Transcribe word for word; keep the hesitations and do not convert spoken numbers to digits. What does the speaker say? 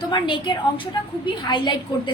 তোমার নেকের অংশটা খুবই হাইলাইট করতে।